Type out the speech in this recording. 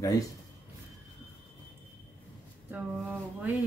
Guys. तो वही।